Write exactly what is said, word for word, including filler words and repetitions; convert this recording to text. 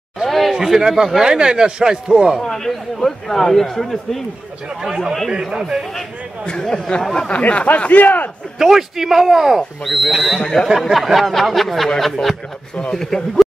Schieß den einfach rein in das scheiß Tor. Jetzt schönes Ding. Jetzt passiert! Durch die Mauer! Schon mal gesehen, dass einer gefoult hat, ohne vorher gefoult gehabt zu haben.